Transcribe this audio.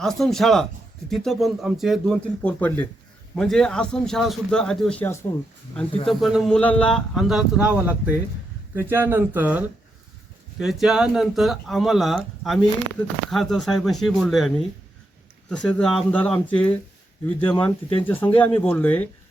आश्रमशाळा तिथं पण आमचे 2-3 पोल पडले. म्हणजे आश्रमशाळासुद्धा आदिवासी असून आणि तिथं पण मुलांना अंधारात राहावं लागते. त्याच्यानंतर आम्ही खासदार साहेबांशी बोललो आहे आम्ही, तसेच आमदार आमचे विद्यमान त्यांच्या संगे आम्ही बोललो आहे.